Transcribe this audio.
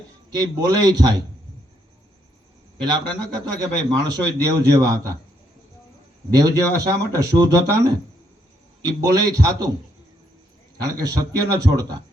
કે બોલે થાય. એટલે આપણે ન કહેતા કે ભાઈ માણસો દેવ જેવા હતા. દેવ જેવા શા માટે? શુદ્ધ હતા ને, એ બોલે થતું, કારણ કે સત્ય ન છોડતા.